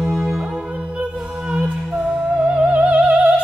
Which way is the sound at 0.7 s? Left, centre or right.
Right.